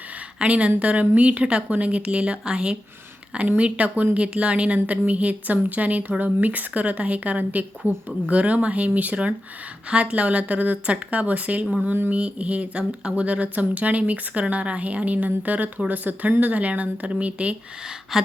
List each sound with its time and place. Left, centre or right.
0.3 s a woman's voice: right
3.6 s a woman's voice: right
4.2 s a woman's voice: right
18.1 s gasp: centre